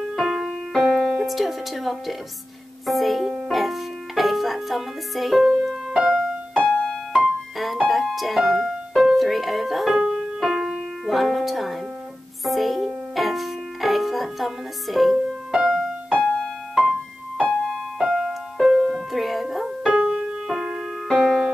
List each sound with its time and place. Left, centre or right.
0.1 s music: centre
1.2 s speech: centre
3.4 s music: centre
6.6 s music: centre
7.1 s music: centre
15.6 s music: centre
16.2 s music: centre
17.9 s music: centre
19.9 s music: centre
21.1 s music: centre